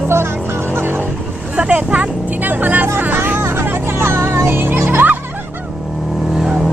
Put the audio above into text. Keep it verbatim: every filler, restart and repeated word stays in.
เสด็จท่าน ที่นั่งพระราชา พระราชา